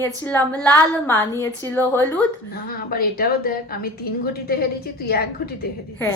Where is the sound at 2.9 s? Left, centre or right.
Left.